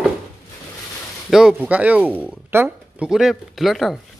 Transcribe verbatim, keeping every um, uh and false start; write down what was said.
Yo buka yo. Tol, bukune delok tol.